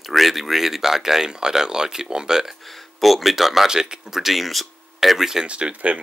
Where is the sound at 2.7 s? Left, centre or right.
Centre.